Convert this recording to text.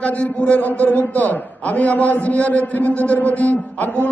কাজিরপুরের অন্তর্ভুক্ত। আমি আমার সিনিয়র নেতৃবৃন্দদের প্রতি আকুল।